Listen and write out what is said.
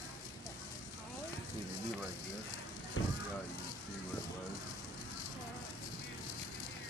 See, if you do like this, yeah, you can see where it was.